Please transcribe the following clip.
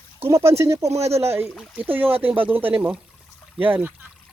Kung mapansin niyo po mga idol, ito yung ating bagong tanim oh. Yan.